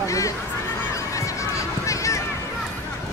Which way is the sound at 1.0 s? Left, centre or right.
Left.